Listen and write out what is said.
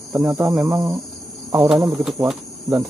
Ternyata memang auranya begitu kuat dan.